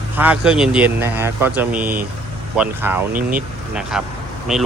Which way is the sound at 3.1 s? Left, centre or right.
Right.